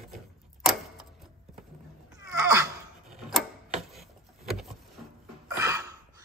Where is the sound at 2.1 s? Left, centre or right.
Centre.